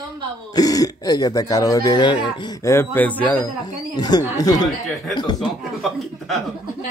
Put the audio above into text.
Es que este carro tiene es especial. Que estos son los quitados.